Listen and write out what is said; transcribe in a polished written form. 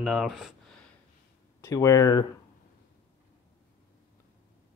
Enough to where.